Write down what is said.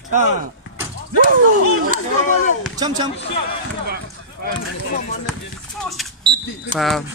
Cham cham. Foul.